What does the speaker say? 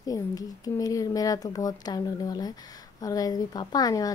होंगी क्योंकि मेरा तो बहुत टाइम लगने वाला है। और गाइस अभी पापा आने वाले।